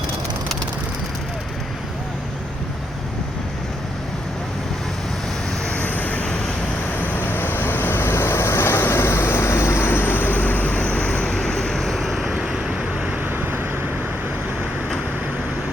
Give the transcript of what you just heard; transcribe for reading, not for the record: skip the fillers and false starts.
(no speech)